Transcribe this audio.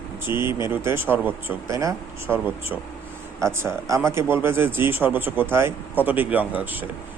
জি মেরুতে সর্বোচ্চ, তাই না? সর্বোচ্চ। আচ্ছা, আমাকে বলবে যে জি সর্বোচ্চ কোথায়, কত ডিগ্রি অক্ষাংশে?